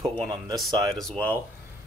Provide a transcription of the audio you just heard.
Put one on this side as well.